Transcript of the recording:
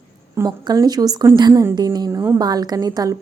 మొక్కల్ని చూసుకుంటానండి నేను. బాల్కనీ తలుపు.